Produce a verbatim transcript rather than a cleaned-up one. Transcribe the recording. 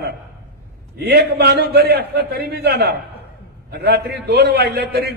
एक माणूस जरी असला तरी मी जाणार आणि रात्री दोन वाजल्या तरी.